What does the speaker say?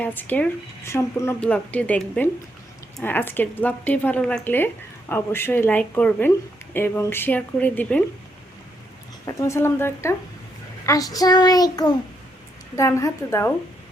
আজকের সম্পূর্ণ ব্লগটি দেখবেন। আজকের ব্লগটি ভালো লাগলে অবশ্যই লাইক করবেন এবং শেয়ার করে দিবেন। ফাতেমা সালাম দাও একটা। আসসালামু আলাইকুম। ডান হাতে দাও।